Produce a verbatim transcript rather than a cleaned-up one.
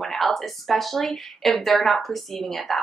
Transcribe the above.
else, especially if they're not perceiving it that